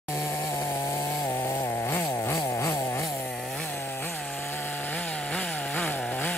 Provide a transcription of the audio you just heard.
(no speech)